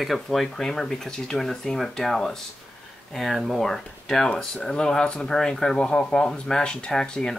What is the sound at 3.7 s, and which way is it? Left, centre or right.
Speech, centre.